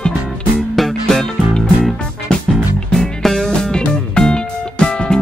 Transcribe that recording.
(no speech)